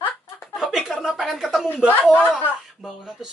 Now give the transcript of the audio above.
Tapi karena pengen ketemu Mbak Ola. Mbak Ola tuh.